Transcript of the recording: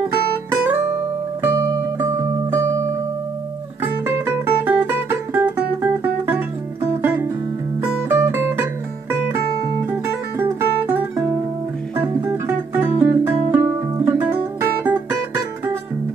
(no speech)